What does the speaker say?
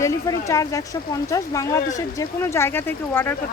Delivery charge 150। বাংলাদেশের যে কোনো জায়গা থেকে অর্ডার করতে।